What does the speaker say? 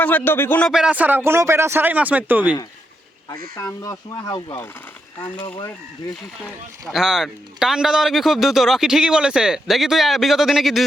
মাছ মারতে হবে, কোনো পেরা ছাড়া, কোনো পেরা ছাড়াই মাছ মারতে হবে। আগে টান দেওয়ার সময় হাউকাউ, টান দেওয়ার পরে ধীরে সুস্থে। হ্যাঁ, টানটা দেওয়া লাগবে খুব দ্রুত। রকি ঠিকই বলেছে। দেখি তুই বিগত দিনে কি।